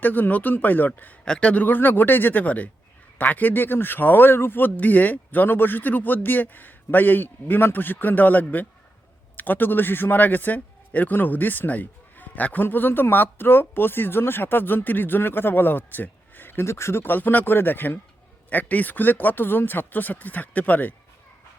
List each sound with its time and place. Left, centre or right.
0.0 s a man's voice: left
1.2 s a man's voice: centre